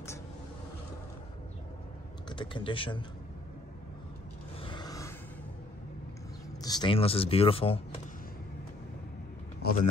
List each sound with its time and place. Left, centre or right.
2.2 s speech: centre
4.6 s a sound: centre
6.6 s speech: centre
9.6 s speech: left